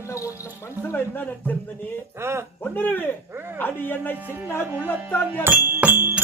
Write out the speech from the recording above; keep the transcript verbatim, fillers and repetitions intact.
உன்னை மனசுல என்ன நினைச்சிருந்த நீ? பொன்னிருவி அடி என்னை சின்ன குலத்தான்.